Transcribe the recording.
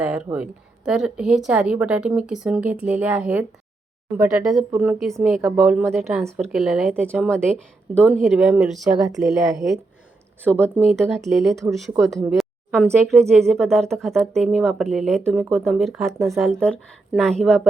तयार होईल. तर हे चारही बटाटे मी किसून घेतलेले आहेत. बटाट्याचं पूर्ण किस मी एका बाउलमध्ये ट्रान्सफर केलेलं आहे. त्याच्यामध्ये 2 हिरव्या मिरच्या घातलेल्या आहेत. सोबत मी इथं घातलेले थोडीशी कोथिंबीर. आमच्या इकडे जे जे पदार्थ खातात ते मी वापरलेले आहे. तुम्ही कोथिंबीर खात नसाल तर नाही वापर.